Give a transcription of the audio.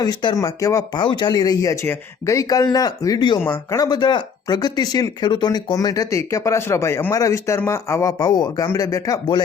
વિસ્તારમાં કેવા ભાવ ચાલી રહ્યા છે. ગઈકાલના વિડીયોમાં ઘણા બધા પ્રગતિશીલ ખેડૂતોની કોમેન્ટ હતી કે પરાશરાભાઈ, અમારા વિસ્તારમાં આવા ભાવો ગામડે બેઠા બોલાય.